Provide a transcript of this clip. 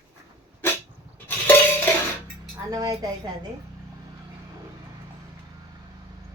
అన్నం అయితే అవుతుంది.